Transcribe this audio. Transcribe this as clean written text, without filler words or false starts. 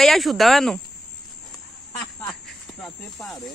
Aí ajudando. Até parece.